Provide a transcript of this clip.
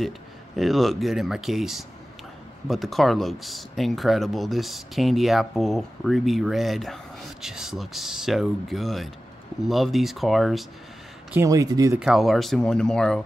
It looked good in my case, but the car looks incredible. This candy apple ruby red just looks so good. Love these cars. Can't wait to do the Kyle Larson one tomorrow.